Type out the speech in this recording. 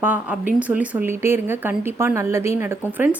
அப்படின்னு சொல்லிட்டே இருங்க. கண்டிப்பாக நல்லதே நடக்கும் ஃப்ரெண்ட்ஸ்.